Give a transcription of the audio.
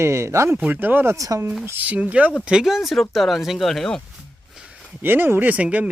나는 볼 때마다 참 신기하고 대견스럽다라는 생각을 해요. 얘는 우리의 생계입니다.